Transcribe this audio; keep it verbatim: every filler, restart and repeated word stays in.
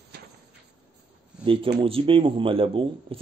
دەیکە موجبەی مهملە بوو.